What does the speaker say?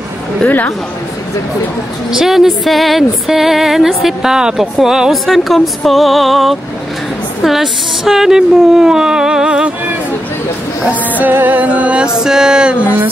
Eux là. Je ne sais, ne sais, ne sais pas pourquoi on s'aime comme ça. La Seine et moi. La Seine, la Seine.